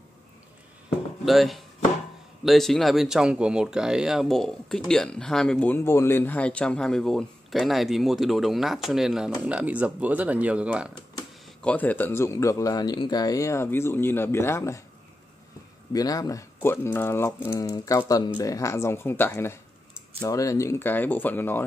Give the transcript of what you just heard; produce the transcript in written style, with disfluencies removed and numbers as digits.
Đây chính là bên trong của một cái bộ kích điện 24V lên 220V. Cái này thì mua từ đồ đồng nát cho nên là nó cũng đã bị dập vỡ rất là nhiều rồi các bạn. Có thể tận dụng được là những cái ví dụ như là biến áp này, cuộn lọc cao tần để hạ dòng không tải này. Đó, đây là những cái bộ phận của nó.